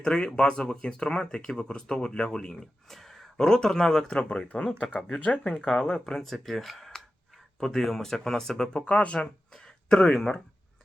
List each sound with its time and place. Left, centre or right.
0.0 s speech: centre